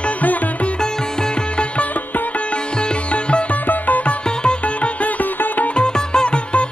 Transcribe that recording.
(no speech)